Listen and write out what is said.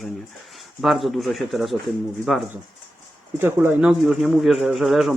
Bardzo dużo się teraz o tym mówi, bardzo. I te hulajnogi, już nie mówię, że leżą.